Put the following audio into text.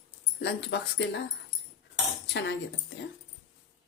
Lunch ಬಾಕ್ಸ್ಗೆಲ್ಲ ಚೆನ್ನಾಗಿರುತ್ತೆ.